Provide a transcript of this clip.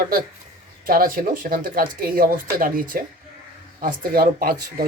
একটা চারা ছিল, সেখান থেকে আজকে এই অবস্থায় দাঁড়িয়েছে। আজ থেকে আরও 5-10।